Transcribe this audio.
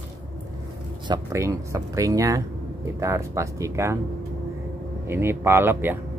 Springnya kita harus pastikan ini palep ya.